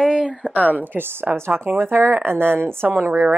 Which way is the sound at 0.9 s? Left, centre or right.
Right.